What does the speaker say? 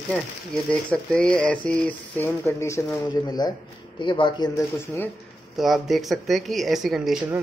ठीक है, ये देख सकते हैं, ये ऐसी सेम कंडीशन में मुझे मिला है। ठीक है, बाकी अंदर कुछ नहीं है। तो आप देख सकते हैं कि ऐसी कंडीशन में।